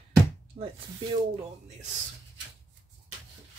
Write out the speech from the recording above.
Let's build on this.